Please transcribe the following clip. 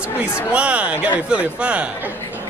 Sweet swine got me feeling fine.